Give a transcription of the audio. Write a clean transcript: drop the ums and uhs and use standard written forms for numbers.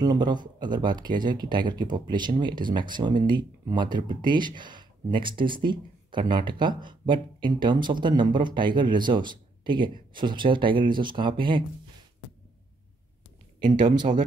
Number of अगर बात किया जाए कि टाइगर की पॉपुलेशन में, it is maximum in the Madhya Pradesh, next is the Karnataka, but in terms of the number of tiger reserves, ठीक है, सो सबसे ज़्यादा टाइगर रिजर्व्स कहाँ पे हैं in terms of the